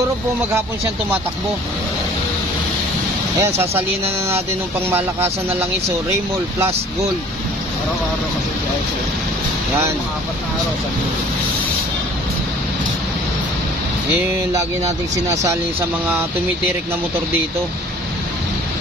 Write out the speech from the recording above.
Siguro po maghapon siyang tumatakbo. Ayan, sasalinan na natin ng pangmalakasan na langis. So, Raymol Plus Gold. Araw-araw kasi biyahe sir. Yan. Mga 4 na araw sa linggo. Yun yung lagi nating sinasalin sa mga tumitirik na motor dito.